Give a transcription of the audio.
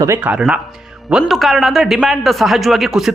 ಕಾರಣ. ಒಂದು ಕಾರಣ ಅಂದ್ರೆ ಡಿಮ್ಯಾಂಡ್ ಸಹಜವಾಗಿ ಕುಸಿತ.